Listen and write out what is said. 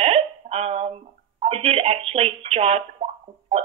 I did actually strive.